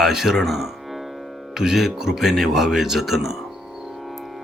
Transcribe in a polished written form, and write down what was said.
आचरण, तुझे कृपेने व्हावे जतन.